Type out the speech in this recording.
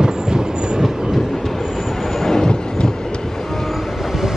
(no speech)